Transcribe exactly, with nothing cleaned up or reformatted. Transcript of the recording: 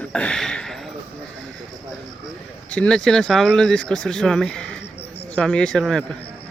చిన్న చిన్న స్వాములను తీసుకొస్తారు స్వామి. స్వామి ఏ శరణమయ్యప్ప.